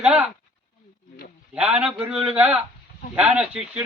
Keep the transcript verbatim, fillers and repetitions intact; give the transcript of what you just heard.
ధ్యాన గురువులుగా, ధ్యాన శిష్యులు.